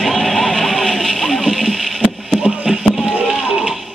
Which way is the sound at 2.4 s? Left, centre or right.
Centre.